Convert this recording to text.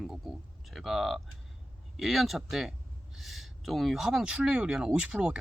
거고, 제가 1년차 때 좀 화방 출래율이 한 50%밖에.